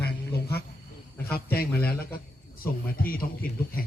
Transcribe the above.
างโรงพักนะครับ แจ้งมาแล้วแล้วก็ส่งมาที่ท้องถิ่นทุกแห่ง